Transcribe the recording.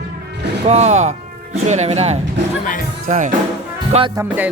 ก็ช่วยอะไรไม่ได้ ใช่ไหม ใช่ ก็ทำใจ